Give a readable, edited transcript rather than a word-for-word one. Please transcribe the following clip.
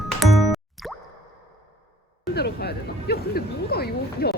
데로 가야 되나? 야, 근데 뭔가 이거, 야.